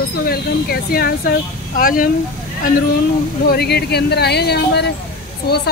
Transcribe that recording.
दोस्तों welcome, कैसे हैं आप सब। आज हम अंदरून लाहौरी गेट के अंदर आए हैं, यहाँ पर 100 साल।